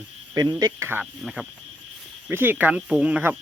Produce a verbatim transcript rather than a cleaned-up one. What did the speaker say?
เป็นเด็ดขาดนะครับ วิธีการปรุงนะครับ